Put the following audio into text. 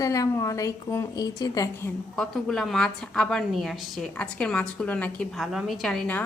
আসসালামু আলাইকুম। এই যে দেখেন কতগুলা মাছ আবার নিয়ে আসছে। আজকের মাছগুলো নাকি ভালো, আমি জানি না।